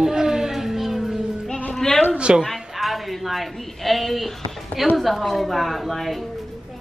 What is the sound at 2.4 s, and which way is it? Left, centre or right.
A woman's voice, centre.